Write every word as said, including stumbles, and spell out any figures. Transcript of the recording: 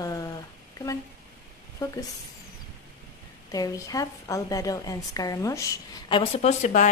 Uh, come on, focus. There we have Albedo and Scaramouche. I was supposed to buy